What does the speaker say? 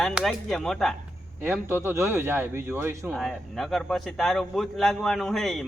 ધ્યાન રાખજે મોટા. એમ તો જોયું જાય, બીજું હોય શું? હા, નકર પછી તારું બૂચ લાગવાનું હે. ઈ.